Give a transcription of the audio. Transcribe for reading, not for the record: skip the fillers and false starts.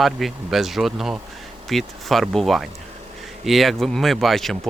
Фарбі без жодного підфарбування. І як ми бачимо.